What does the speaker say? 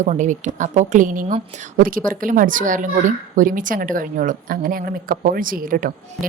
കൊണ്ടുപോയി വെക്കും. അപ്പോൾ ക്ലീനിങ്ങും ഒതുക്കി പെറുക്കലും അടിച്ചു വാരലും കൂടി ഒരുമിച്ച് അങ്ങോട്ട് കഴിഞ്ഞോളും. അങ്ങനെ ഞങ്ങൾ മിക്കപ്പോഴും ചെയ്യൽ കേട്ടോ.